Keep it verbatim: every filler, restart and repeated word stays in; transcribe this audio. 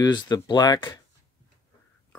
Use the black.